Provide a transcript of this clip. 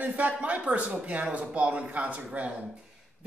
In fact, my personal piano is a Baldwin Concert Grand.